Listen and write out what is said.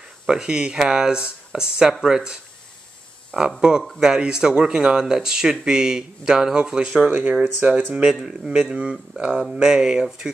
But he has a separate book that he's still working on that should be done hopefully shortly here. It's mid May of